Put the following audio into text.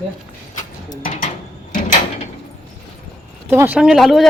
তোমার সঙ্গে লালু।